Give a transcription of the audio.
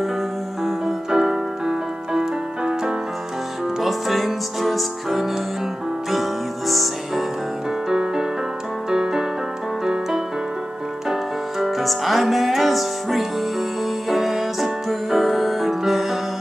Well, things just couldn't be the same, 'cause I'm as free as a bird now.